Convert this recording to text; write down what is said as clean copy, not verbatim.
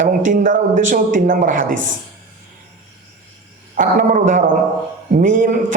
এবং 3 দ্বারা উদ্দেশ্য 3 নম্বর হাদিস। 8 নম্বর উদাহরণ, মিম।